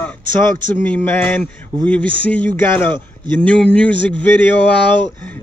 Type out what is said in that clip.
Talk to me, man. We see you got your new music video out.